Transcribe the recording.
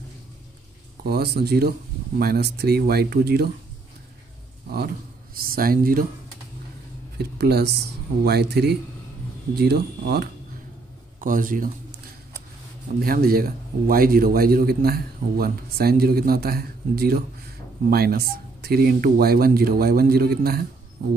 cos 0 minus 3 y2 0 और sign 0, फिर plus y3 0 और कॉस 0। अब ध्यान दीजिएगा, y0 कितना है 1, साइन 0 कितना होता है 0, minus 3 into y1 0, y1 0 कितना है?